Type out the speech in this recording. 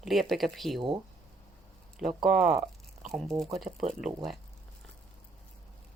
เรียบไปกับผิว แล้วก็ของโบก็จะเปิดรูอะ